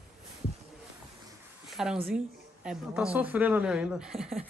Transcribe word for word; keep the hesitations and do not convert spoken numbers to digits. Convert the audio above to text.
Carãozinho? É bom. Tá sofrendo ali ainda.